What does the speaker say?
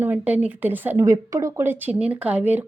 అంటే నీకు తెలుసా? నువ్వెప్పుడూ కూడా చిన్నిని కావేరి.